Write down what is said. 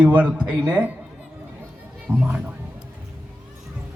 વર થઈને માનવ.